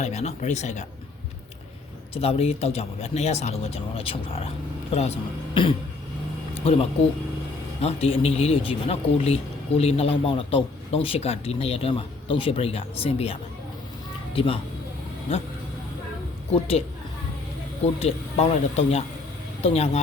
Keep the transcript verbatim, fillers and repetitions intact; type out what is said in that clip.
တယ်ဗျာနော် break side ကစတာပလေးတောက်ကြပါဗျာနှစ်ရက်စာလို့ပဲကျွန်တော်တို့ချုပ်ထားတာထုတ်ထားဆိုတော့ဟိုဒီမှာကိုနော်ဒီအနီလေးတွေကိုကြည့်မယ်နော်ကိုလေးကိုလေးနှလုံးပေါင်းတော့သုံး သုံး ရှစ်ကဒီနှစ်ရက်တွင်းမှာသုံး ရှစ် break ကဆင်းပေးရမယ်ဒီမှာနော်ကိုတစ်ကိုတစ်ပေါင်းလိုက်တော့သုံးည သုံး ငါး။